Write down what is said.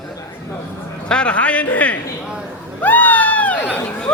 Sir, hi.